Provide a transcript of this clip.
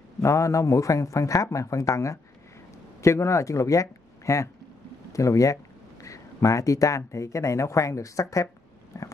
Nó mũi khoan tháp mà khoan tầng á. Chân của nó là chân lục giác ha, chân lục giác mạ titan, thì cái này nó khoan được sắt thép.